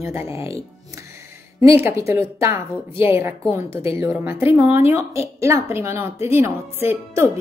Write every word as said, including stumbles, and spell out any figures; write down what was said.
Da lei. Nel capitolo ottavo vi è il racconto del loro matrimonio e la prima notte di nozze Tobias.